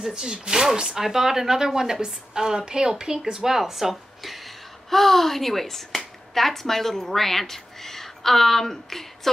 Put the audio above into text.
It's just gross. I bought another one that was pale pink as well. So, oh, anyways, that's my little rant. So